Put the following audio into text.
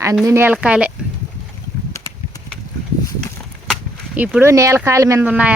అన్ని నీలకాయలే. ఇప్పుడు నీలకాయల మీద ఉన్నాయి.